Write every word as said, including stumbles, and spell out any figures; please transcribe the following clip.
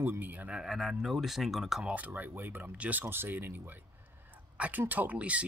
With me, and I, and I know this ain't gonna come off the right way, but I'm just gonna say it anyway. I can totally see.